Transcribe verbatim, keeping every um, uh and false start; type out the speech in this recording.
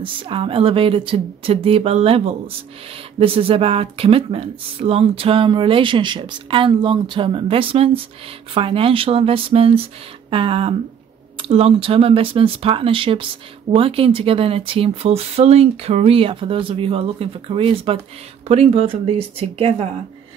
Um, elevated to, to deeper levels. This is about commitments, long-term relationships, and long-term investments, financial investments, um, long-term investments, partnerships, working together in a team, fulfilling career for those of you who are looking for careers, but putting both of these together.